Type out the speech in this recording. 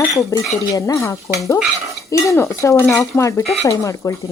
ಕೊಬ್ಬರಿ ತುರಿಯನ್ನು ಹಾಕ್ಕೊಂಡು ಇದನ್ನು ಸ್ಟವನ್ನು ಆಫ್ ಮಾಡಿಬಿಟ್ಟು ಫ್ರೈ ಮಾಡ್ಕೊಳ್ತೀನಿ.